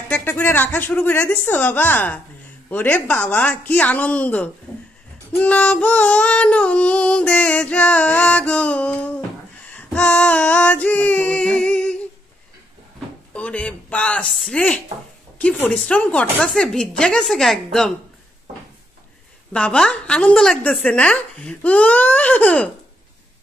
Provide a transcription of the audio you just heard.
একটা একটা করে রাখা শুরু করে দিচ্ছ বাবা। ওরে বাবা কি আনন্দ, নব আনন্দে জাগো আজি। ওরে বাস রে, কি পরিশ্রম করতেছে, ভিজা গেছে গা একদম। বাবা আনন্দ লাগতেছে না? ও।